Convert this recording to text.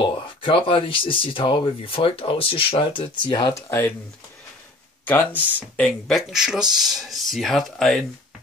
Körperlich ist die Taube wie folgt ausgestaltet. Sie hat einen ganz engen Beckenschluss. Sie hat ein